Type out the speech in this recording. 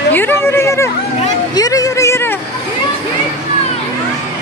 Yürü yürü yürü. Yürü yürü yürü.